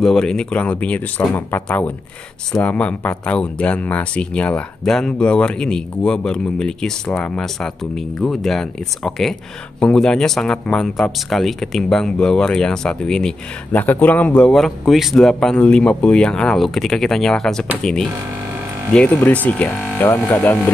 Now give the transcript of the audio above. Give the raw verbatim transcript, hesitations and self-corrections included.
Blower ini kurang lebihnya itu selama empat tahun. Selama empat tahun dan masih nyala. Dan blower ini gua baru memiliki selama satu minggu dan it's okay. Penggunaannya sangat mantap sekali ketimbang blower yang satu ini. Nah, kekurangan blower Quix delapan lima puluh yang analog, ketika kita nyalakan seperti ini, dia itu berisik ya. Dalam keadaan